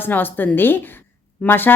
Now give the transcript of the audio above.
వస్తుంది. మసాలా.